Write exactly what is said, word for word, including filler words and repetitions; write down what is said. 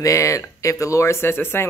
Then if the Lord says the same,